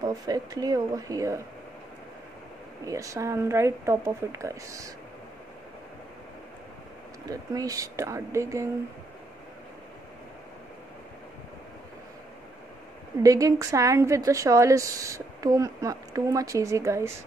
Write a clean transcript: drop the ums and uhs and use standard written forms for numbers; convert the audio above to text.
Perfectly over here. Yes, I am right top of it, guys. Let me start digging. Digging sand with the shovel is too much easy, guys.